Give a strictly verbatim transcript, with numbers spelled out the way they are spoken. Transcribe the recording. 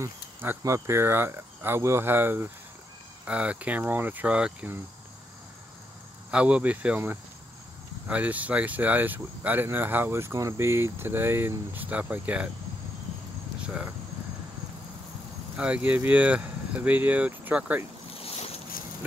I come up here, I, I will have a camera on the truck and I will be filming. I just, like I said, I just, I didn't know how it was gonna be today and stuff like that. So, I'll give you a video of the truck right